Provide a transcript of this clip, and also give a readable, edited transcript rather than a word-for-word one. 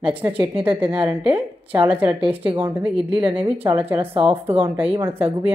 నచ్చిన చట్నీతో తిన్నారంటే చాలా చాలా టేస్టీగా ఉంటుంది. ఇడ్లీలు అనేవి చాలా చాలా సాఫ్ట్గా ఉంటాయి. మన సగ్గుబియ్యం.